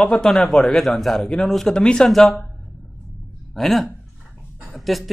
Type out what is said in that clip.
अब तनाव बढ्यो क्या झन् साह्रो, किनभने उसको त मिसन छ होइन।